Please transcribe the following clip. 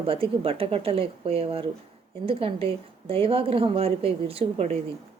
బతికి బట్టకట్టలేకపోయేవారు. ఎందుకంటే దైవాగ్రహం వారిపై విరుచుకుపడేది.